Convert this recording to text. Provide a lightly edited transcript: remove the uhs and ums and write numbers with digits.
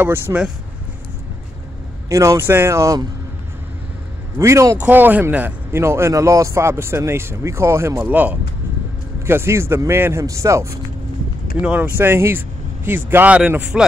Edward Smith. You know what I'm saying? We don't call him that, you know, in the Allah's 5% Nation. We call him Allah because he's the man himself. You know what I'm saying? He's God in the flesh.